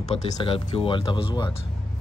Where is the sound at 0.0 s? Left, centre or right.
Centre.